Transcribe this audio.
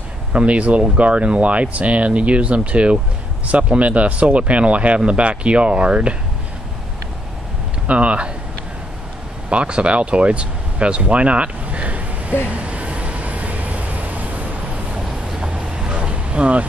From these little garden lights and use them to supplement a solar panel I have in the backyard. Box of Altoids, because why not?